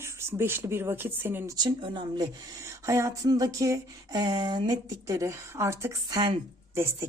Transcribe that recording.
Beşli bir vakit senin için önemli. Hayatındaki netlikleri artık sen destek.